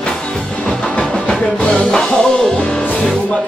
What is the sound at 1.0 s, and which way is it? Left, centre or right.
Music, centre.